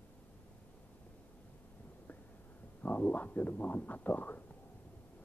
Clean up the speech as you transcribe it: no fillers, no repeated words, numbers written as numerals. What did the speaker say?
Allah bir Muhammed.